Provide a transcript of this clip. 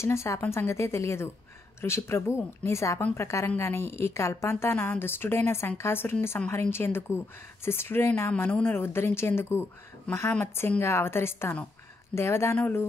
ఇచ్చిన శాపం సంగతే తెలియదు. ఋషిప్రభు, నీ శాపం ప్రకారంగానే ఈ కల్పాంతాన దుష్టుడైన శంఖాసురుని సంహరించేందుకు, శిష్టుడైన మనువును ఉద్ధరించేందుకు మహామత్స్యంగా అవతరిస్తాను. దేవదానవులు